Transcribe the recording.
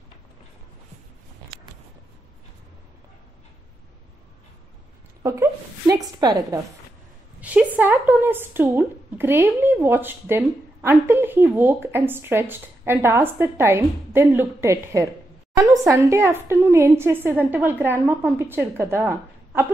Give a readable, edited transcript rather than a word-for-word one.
Okay, next paragraph. She sat on a stool, gravely watched them until he woke and stretched and asked the time, then looked at her. తను Sunday afternoon ఏం చేసేదంటే, వాళ్ళ grand మా పంపించేది కదా, అప్పుడు.